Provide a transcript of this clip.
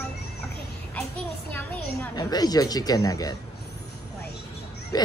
Okay, I think it's yummy. Not And where's your chicken nugget? Wait.